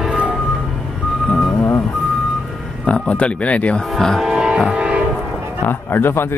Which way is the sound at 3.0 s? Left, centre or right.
Left.